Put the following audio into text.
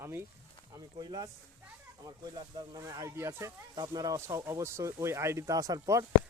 আমি কৈলাস, আমার কৈলাস দার নামে আইডি আছে। তো আপনারা অবশ্যই ওই আইডিতে আসার পর।